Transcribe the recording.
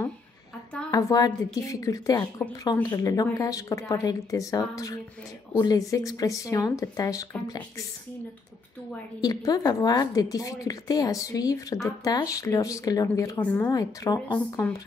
Avoir des difficultés à comprendre le langage corporel des autres ou les expressions de tâches complexes. Ils peuvent avoir des difficultés à suivre des tâches lorsque l'environnement est trop encombré.